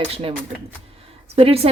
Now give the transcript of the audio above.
ఏముంటుంది? స్పిరిట్స్.